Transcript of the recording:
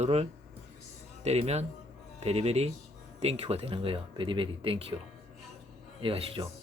를 때리면 very very thank you가 되는 거예요. Very very thank you. 이해가시죠?